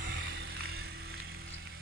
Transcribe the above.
(no speech)